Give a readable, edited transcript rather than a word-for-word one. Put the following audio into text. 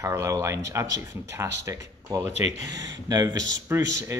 Parallel lines, absolutely fantastic quality. Now the spruce